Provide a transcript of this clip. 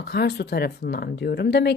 Akarsu tarafından diyorum. Demek